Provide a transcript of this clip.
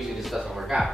Usually just doesn't work out.